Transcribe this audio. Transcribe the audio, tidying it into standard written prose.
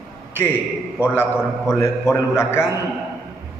Que por el huracán.